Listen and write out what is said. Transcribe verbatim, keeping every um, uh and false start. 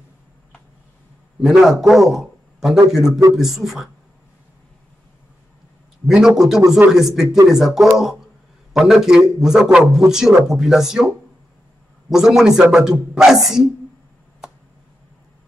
Maintenant, accord pendant que le peuple souffre. Bino koto bozo respecter les accords pendant que boza koabrutir la population, bozomonisa bato pasi.